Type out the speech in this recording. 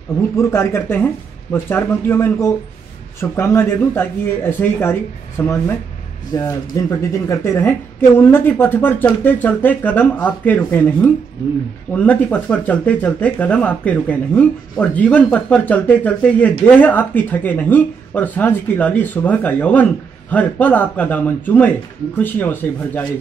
अभूतपूर्व कार्य करते हैं। बस चार पंक्तियों में इनको शुभकामना दे दूं ताकि ये ऐसे ही कार्य समाज में दिन प्रतिदिन करते रहें कि उन्नति पथ पर चलते चलते कदम आपके रुके नहीं, उन्नति पथ पर चलते चलते कदम आपके रुके नहीं, और जीवन पथ पर चलते चलते ये देह आपकी थके नहीं, और सांझ की लाली सुबह का यौवन हर पल आपका दामन चूमे, खुशियों से भर जाए।